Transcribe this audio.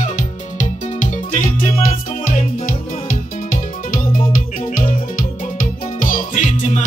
Titi mas kumuren marma. Titi.